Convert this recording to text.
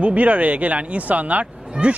Bu bir araya gelen insanlar güç